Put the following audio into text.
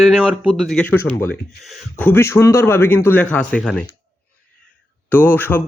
নেওয়ার পদ্ধতিকে শোষণ বলে। খুবই সুন্দরভাবে কিন্তু লেখা আছে এখানে। তো সব।